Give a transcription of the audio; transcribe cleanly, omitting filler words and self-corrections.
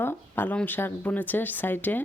পালং শাক বুনেছে সাইডে।